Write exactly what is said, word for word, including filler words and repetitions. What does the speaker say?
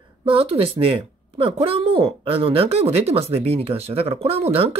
まあ、あとですね、まあ、これはもう、あの、何回も出てますね、B に関しては。だから、これはもう何回